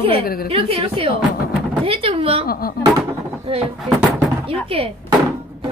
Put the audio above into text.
그래. 이렇게 이렇게요. 했죠, 엄마? 네, 이렇게. 이렇게.